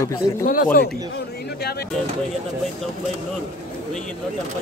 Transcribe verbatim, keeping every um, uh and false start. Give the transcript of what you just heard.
Rupees rate quality. డెబ్బై, ఎనభై, తొంభై, నూరు, వెయ్యి నూట.